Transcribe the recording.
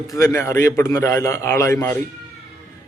തന്നെ അറിയപ്പെടുന്ന ആളായി മാറി.